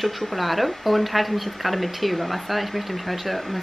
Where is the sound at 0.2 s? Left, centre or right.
Centre.